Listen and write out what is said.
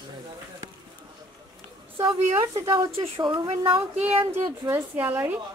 So viewers, এটা হচ্ছে শোরুমের নাম K&J dress gallery.